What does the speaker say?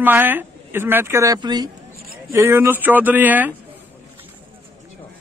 है इस मैच के रेफरी, ये यूनुस चौधरी हैं।